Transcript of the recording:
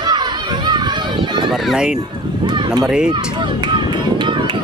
Number 9, number 8.